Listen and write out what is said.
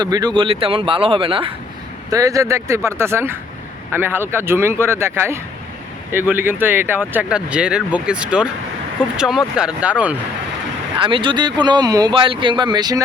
ভিডিওগুলি তেমন ভালো হবে না। তো এই যে দেখতেই পারতেছেন, আমি হালকা জুমিং করে দেখাই এগুলি কিন্তু। এটা হচ্ছে একটা জেরের বুক স্টোর, খুব চমৎকার, দারুণ। আমি যদি কোনো মোবাইল কিংবা মেশিনারি।